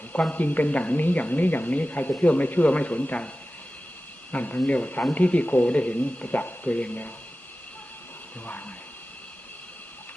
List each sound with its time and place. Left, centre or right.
0.3 s speech: left
4.3 s speech: left